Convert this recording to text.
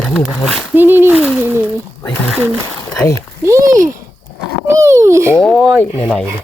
นี่บ่ครับ นี่ นี่ นี่ นี่ นี่ ไป ไป ไทย นี่ นี่ โอ้ย ไหนๆ นี่